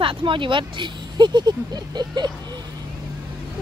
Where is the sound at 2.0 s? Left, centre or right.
Right.